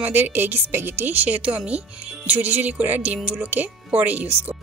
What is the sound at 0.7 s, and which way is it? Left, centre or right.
Speech, right.